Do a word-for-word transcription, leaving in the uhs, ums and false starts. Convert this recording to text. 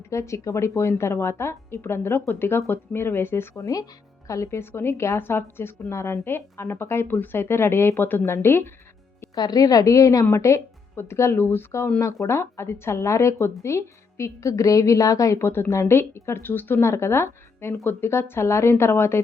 కొద్దిగా చిక్కబడిపోయిన తర్వాత ఇప్పుడు అందులో కొద్దిగా కొత్తిమీర వేసేసుకొని కలిపేసుకొని గ్యాస్ ఆఫ్ చేసుకున్నారంటే అనపకాయ పులుసు అయితే రెడీ అయిపోతుందండి. కర్రీ రెడీ అయిన ఎమ్మటే కొద్దిగా లూజ్గా ఉన్నా కూడా అది చల్లారే కొద్దీ థిక్ గ్రేవీ లాగా అయిపోతుందండి. ఇక్కడ చూస్తున్నారు కదా, నేను కొద్దిగా చల్లారిన తర్వాత.